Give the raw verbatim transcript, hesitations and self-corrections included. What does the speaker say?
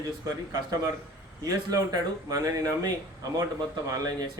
చూసుకొని కస్టమర్ యుఎస్లో ఉంటాడు. మనని నమ్మి అమౌంట్ మొత్తం ఆన్లైన్ చేసి.